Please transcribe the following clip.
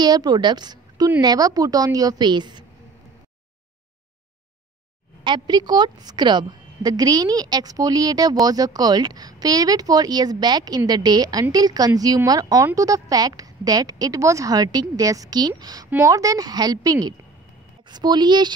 Care products to never put on your face. Apricot Scrub. The grainy exfoliator was a cult favorite for years back in the day until consumer onto the fact that it was hurting their skin more than helping it. Exfoliation.